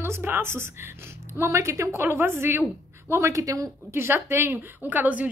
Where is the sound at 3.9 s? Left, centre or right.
Right.